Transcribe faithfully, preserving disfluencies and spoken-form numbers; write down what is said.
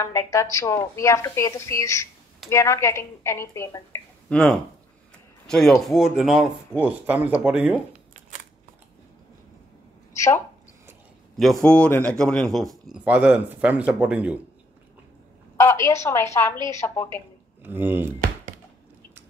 Like that. So we have to pay the fees. We are not getting any payment. No. So your food and all, who's family supporting you? So, Your food and accommodation for father and family supporting you? uh, yes, so my family is supporting me. Mm.